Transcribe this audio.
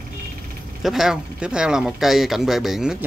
Tiếp theo là một cây cạnh vệ biển nước.